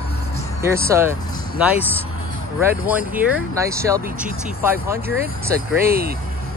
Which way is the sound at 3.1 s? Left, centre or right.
Centre.